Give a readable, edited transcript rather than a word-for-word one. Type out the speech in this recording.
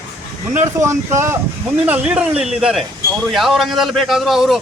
ಮುನ್ನಡೆಸುವಂಥ ಮುಂದಿನ ಲೀಡರ್ಗಳು ಇಲ್ಲಿದ್ದಾರೆ. ಅವರು ಯಾವ ರಂಗದಲ್ಲಿ ಬೇಕಾದರೂ ಅವರು.